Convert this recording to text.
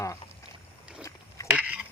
ขุด